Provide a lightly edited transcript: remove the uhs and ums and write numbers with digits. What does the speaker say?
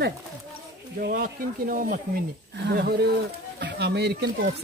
ജോവാക്കിൻ കിനോ മക്മിന്നി, അദ്ദേഹം ഒരു American pop.